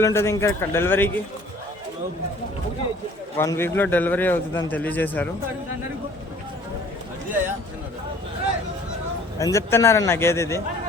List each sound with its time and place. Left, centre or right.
0.0 s a man's voice: centre
3.3 s a man's voice: centre
9.4 s a man's voice: centre